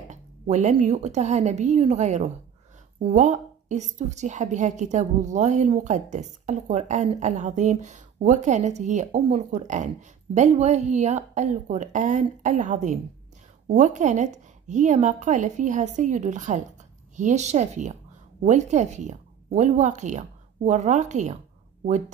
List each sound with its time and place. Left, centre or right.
0.1 s a woman's voice: right